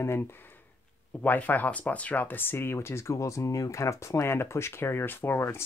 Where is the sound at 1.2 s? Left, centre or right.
Left.